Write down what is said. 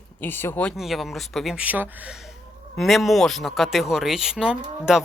І сьогодні я вам розповім, що не можна категорично давати.